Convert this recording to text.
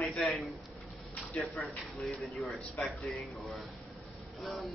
Anything differently than you were expecting, or?